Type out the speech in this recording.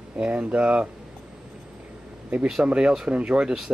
And maybe somebody else can enjoy this